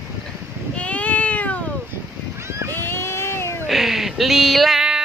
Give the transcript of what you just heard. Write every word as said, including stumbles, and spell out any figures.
Yêu. Yêu. Lila.